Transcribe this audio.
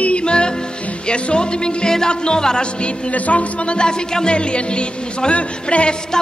Jeg så til min glede at nå var hun sliten ved Sognsvannet, der fikk han Nelly en liten, så hun ble hefta.